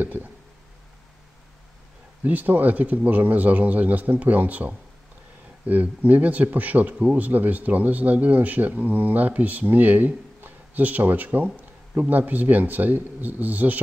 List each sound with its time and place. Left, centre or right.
0.0 s speech: right
2.2 s speech: right